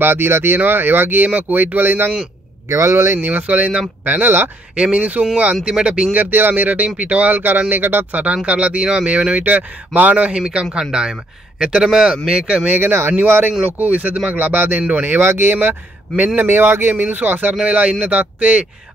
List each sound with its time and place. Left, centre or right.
0.0 s speech: right
2.7 s speech: right
3.3 s a man's voice: right
4.9 s a man's voice: right
6.1 s a man's voice: right
10.4 s a man's voice: centre
12.6 s speech: right
13.5 s a man's voice: right
14.3 s speech: right
15.2 s speech: right
16.3 s speech: right
17.6 s a man's voice: right